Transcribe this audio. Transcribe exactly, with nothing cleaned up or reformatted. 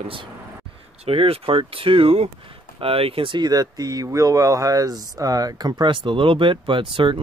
So here's part two. Uh, you can see that the wheel well has uh, compressed a little bit, but certainly